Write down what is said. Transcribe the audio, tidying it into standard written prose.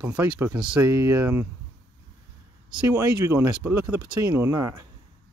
On Facebook and see what age we got on this. But look at the patina on that.